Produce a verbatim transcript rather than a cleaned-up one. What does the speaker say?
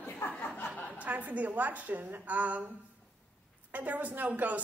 Time for the election. Um, and there was no ghost.